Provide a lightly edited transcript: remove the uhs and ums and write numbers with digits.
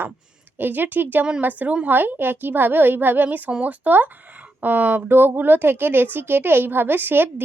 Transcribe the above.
এই যে ঠিক যেমন মাশরুম হয় একইভাবে ওইভাবে আমি সমস্ত ডোগুলো থেকে লেচি কেটে এইভাবে শেপ।